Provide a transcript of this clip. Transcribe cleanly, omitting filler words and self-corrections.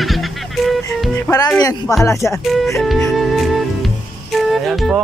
Marami yan, bahala dyan. Ayan po.